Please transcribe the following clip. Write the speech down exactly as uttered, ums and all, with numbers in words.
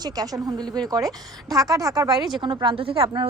Cash on home delivery করে। ঢাকা, ঢাকার বাইরে যে কোনো প্রান্ত থেকে আপনারা।